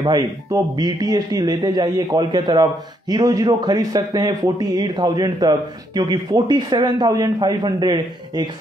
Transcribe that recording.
भाई, तो BTST लेते जाइए कॉल के तरफ। हीरो जीरो खरीद सकते हैं 48,000 तक, क्योंकि 47,500 एक।